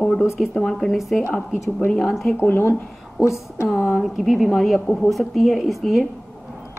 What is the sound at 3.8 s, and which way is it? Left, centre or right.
A woman's voice, centre.